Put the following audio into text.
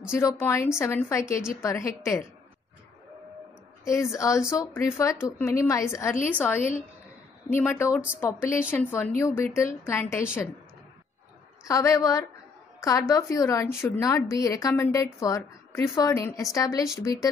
0.75 kg per hectare, is also preferred to minimize early soil nematodes population for new betel plantation. However, carbofuran should not be recommended for preferred in established betel